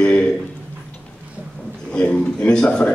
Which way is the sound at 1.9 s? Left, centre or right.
Centre.